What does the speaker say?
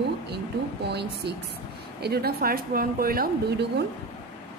Into 0.6। এই দুটা first পূৰণ কৰি লওঁ, দুই দুগুণ।